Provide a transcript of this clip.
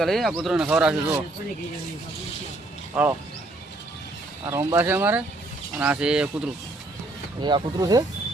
આ કૂતરોને ખવડાવશે. જો હાલો, આ રોંબા છે અમારે અને આ છે કૂતરું. એ આ કૂતરું છે.